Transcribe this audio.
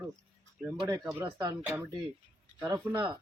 వెంబడే కబ్రస్థాన్ కమిటీ తరఫున.